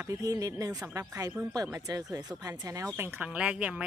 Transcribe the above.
พี่ๆนิดนึงสำหรับใครเพิ่งเปิดมาเจอเขยสุพรรณ Channel เป็นครั้งแรกยังไม่